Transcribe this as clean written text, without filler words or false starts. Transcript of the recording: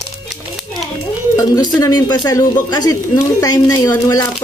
Ang gusto namin pasalubong kasi nung time na yon wala pa.